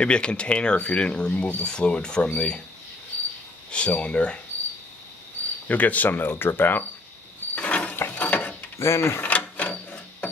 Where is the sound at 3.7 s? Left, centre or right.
Centre.